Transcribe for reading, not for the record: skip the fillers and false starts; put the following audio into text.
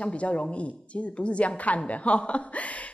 像比较容易，其实不是这样看的哈。